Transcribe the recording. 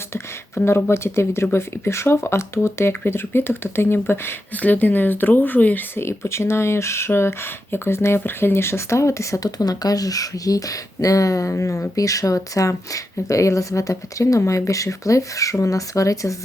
Бо на роботі ти відробив і пішов, а тут як підробіток, то ти ніби з людиною здружуєшся і починаєш якось з нею прихильніше ставитися. Тут вона каже, що їй ну, більше оця Єлизавета Петрівна має більший вплив, що вона свариться з